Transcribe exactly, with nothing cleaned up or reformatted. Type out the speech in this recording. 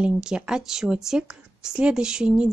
Маленький отчетик. В следующую неделю.